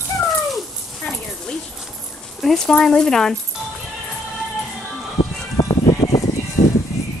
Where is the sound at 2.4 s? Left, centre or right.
Centre.